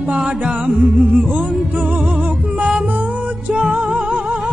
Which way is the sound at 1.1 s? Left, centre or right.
Right.